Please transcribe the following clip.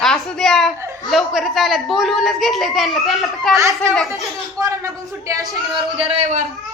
असू द्या, लवकरच आल्यात, बोलवूनच घेतलंय त्यांना. त्यांना तर कालच संध्याकाळी. उद्याच्या दिवस पोरांना पण सुट्टी आहे, शनिवार उद्या रविवार.